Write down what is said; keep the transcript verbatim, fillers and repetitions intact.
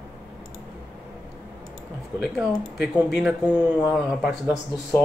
Ah, ficou legal. Porque combina com a, a parte da, do sol.